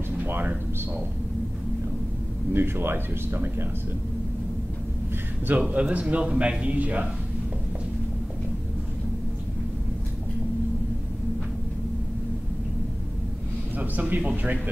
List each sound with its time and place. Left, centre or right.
0.2 s a sound: right
2.5 s speech: right
5.7 s speech: right
13.7 s speech: right